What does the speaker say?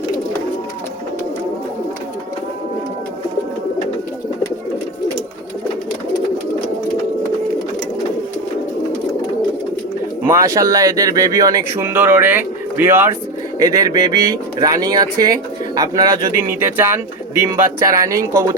মাশাল্লাহ, এদের বেবি অনেক সুন্দর ওরে ভিউয়ার্স। এদের বেবি রানিং আছে, আপনারা যদি নিতে চান ডিম বাচ্চা রানিং কবুতর।